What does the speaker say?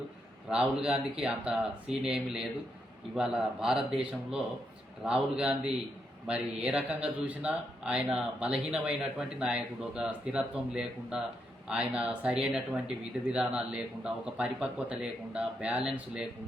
రాహుల్ గాంధీకి అంత సీన్ ఏమి లేదు. ఇవాళ భారతదేశంలో రాహుల్ గాంధీ మరి ఏ రకంగా చూసినా ఆయన బలహీనమైనటువంటి నాయకుడు. ఒక స్థిరత్వం లేకుండా, ఆయన సరి అయినటువంటి విధి విధానాలు లేకుండా, ఒక పరిపక్వత లేకుండా, బ్యాలెన్స్ లేకుండా.